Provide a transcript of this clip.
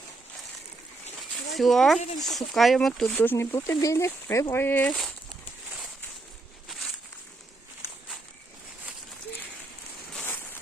Все, шукаємо, тут повинні бути білі гриби.